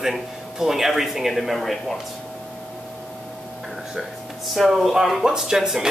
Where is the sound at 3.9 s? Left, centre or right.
Centre.